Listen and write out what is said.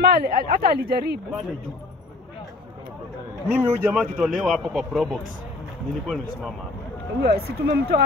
Hata alijaribu. Pale juu. Mimi huyu jamaa akitolewa hapo kwa Probox, nilikuwa nimesimama hapo. Huyo si tumemtoa.